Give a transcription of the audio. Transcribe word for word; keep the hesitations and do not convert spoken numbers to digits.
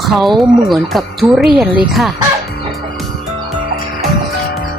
เขาเหมือนกับทุเรียนเลยค่ะ